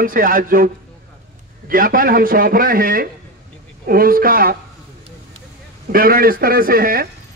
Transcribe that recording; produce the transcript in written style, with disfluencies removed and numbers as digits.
से आज जो ज्ञापन हम सौंप रहे हैं वो उसका विवरण इस तरह से है।